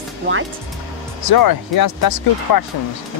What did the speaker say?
White? Sure, yes, that's good question.